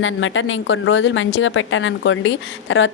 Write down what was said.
అనమాట. నేను కొన్ని రోజులు మంచిగా పెట్టాను అనుకోండి, తర్వాత.